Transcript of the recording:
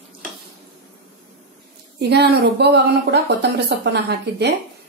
ಈಗ ನಾನು ರುಬ್ಬುವಾಗನೂ ಕೂಡ ಕೊತ್ತಂಬರಿ ಸೊಪ್ಪನ್ನ ಹಾಕಿದ್ದೆ.